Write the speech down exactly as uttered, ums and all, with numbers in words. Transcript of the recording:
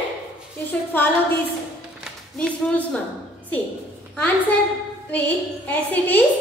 You should follow these, these rules, ma'am. See, answer with yes it is.